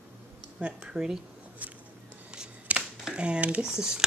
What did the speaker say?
Isn't that pretty? And this is